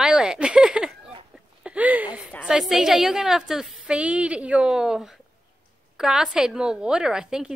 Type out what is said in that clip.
Violet. So CJ, you're going to have to feed your grasshead more water. I think